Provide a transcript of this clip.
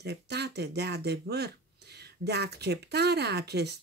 Dreptate, de adevăr, de acceptarea acestei.